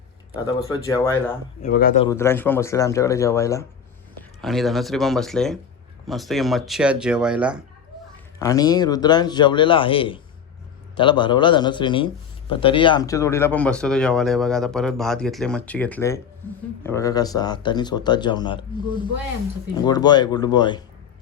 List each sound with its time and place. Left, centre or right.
0.3 s speech: centre
1.6 s speech: left
2.0 s a man's voice: centre
8.4 s a man's voice: centre